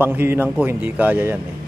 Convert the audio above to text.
Panghinang ko, hindi kaya yan eh.